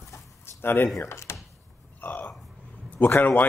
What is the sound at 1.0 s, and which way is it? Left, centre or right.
Speech, left.